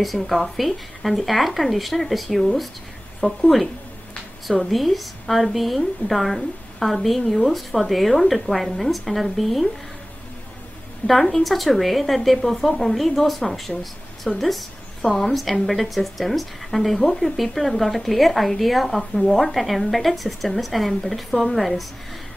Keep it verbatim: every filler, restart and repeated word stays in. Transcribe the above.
Producing coffee, and the air conditioner, it is used for cooling. So these are being done, are being used for their own requirements and are being done in such a way that they perform only those functions. So this forms embedded systems, and I hope you people have got a clear idea of what an embedded system is and embedded firmware is.